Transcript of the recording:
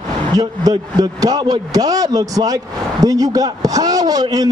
The God, what God looks like, then you got power in